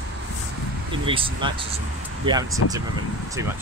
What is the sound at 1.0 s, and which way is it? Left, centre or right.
Speech, centre.